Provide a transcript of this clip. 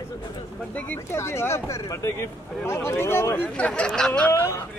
Birthday gift क्या दिया? Birthday gift. Birthday gift.